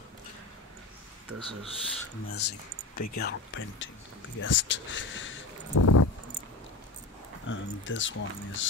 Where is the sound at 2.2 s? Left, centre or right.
Left.